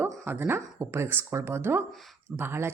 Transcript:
ಅದನ್ನು ಉಪಯೋಗಿಸ್ಕೊಳ್ಬೋದು. ಭಾಳ.